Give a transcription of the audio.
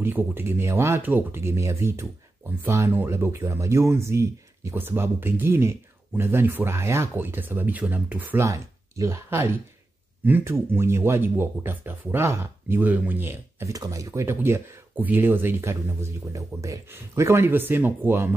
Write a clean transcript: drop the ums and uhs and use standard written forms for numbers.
Kuliko kutegemea watu au kutegemea vitu. Kwa mfano, labda ukiwa na majonzi ni kwa sababu pengine unadhani furaha yako itasababishwa na mtu fulani, ila hali mtu mwenye wajibu wa kutafuta furaha ni wewe mwenyewe na vitu kama hivyo. Kwa hiyo itakuja kuvielewa zaidi kadri unavyozidi kwenda huko mbele. Kwa hiyo kama nilivyosema kuwa